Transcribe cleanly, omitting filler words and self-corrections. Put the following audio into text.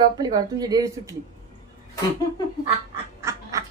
पलीकडे तुमची डेअरी सुटली.